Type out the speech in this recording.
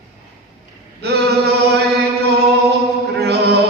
The light of Christ.